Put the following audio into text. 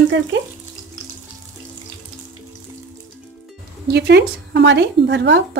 करके। ये फ्रेंड्स हमारे भरवा।